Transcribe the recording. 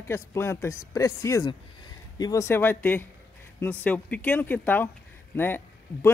Que as plantas precisam e você vai ter no seu pequeno quintal, né?